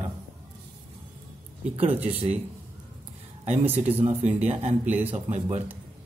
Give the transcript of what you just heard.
ఇక్కడ వచ్చేసి I'm a citizen of India and place of my birth.